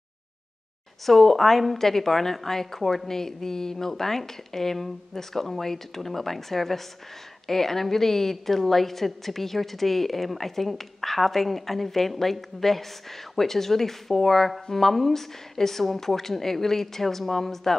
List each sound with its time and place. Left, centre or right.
1.0 s a woman's voice: centre